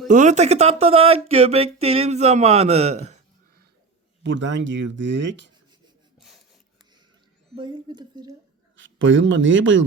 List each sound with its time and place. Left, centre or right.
0.1 s speech: right
4.2 s speech: right
6.1 s a sound: centre
7.5 s speech: centre
8.7 s speech: right